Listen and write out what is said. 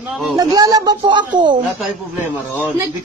Naglalaba po ako. Wala tayong problema ron.